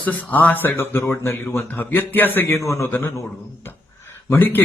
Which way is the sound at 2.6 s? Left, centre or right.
Left.